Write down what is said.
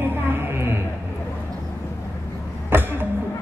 จ้ะ